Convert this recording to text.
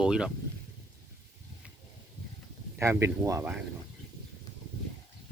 อยู่ดอก ถ้ามันเป็นหัววะเนาะ